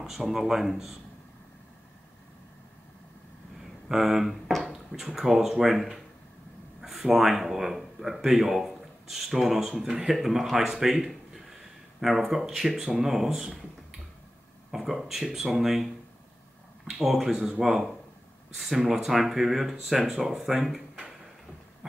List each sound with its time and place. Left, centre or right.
0.0 s speech: centre
3.9 s speech: centre
14.7 s speech: centre
17.0 s speech: centre